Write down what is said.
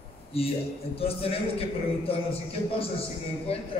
Y entonces tenemos que preguntarnos, ¿y qué pasa si no encuentra?